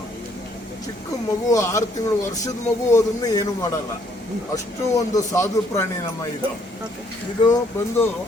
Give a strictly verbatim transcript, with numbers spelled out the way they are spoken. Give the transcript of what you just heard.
ಚಿಕ್ಕ ಮಗು, ಆರು ತಿಂಗಳು ವರ್ಷದ ಮಗು ಹೋದ್ರೂ ಏನು ಮಾಡಲ್ಲ. ಅಷ್ಟು ಒಂದು ಸಾಧು ಪ್ರಾಣಿ ನಮ್ಮ ಇದು. ಇದು ಬಂದು.